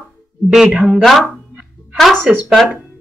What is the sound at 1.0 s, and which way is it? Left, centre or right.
Speech, centre.